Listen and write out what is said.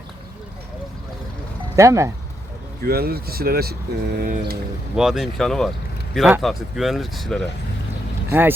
Değil mi? Güvenilir kişilere vade imkanı var. Bir ay taksit güvenilir kişilere. He.